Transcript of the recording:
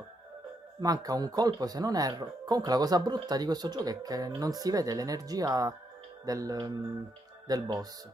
Manca un colpo se non erro. Comunque la cosa brutta di questo gioco è che non si vede l'energia del boss.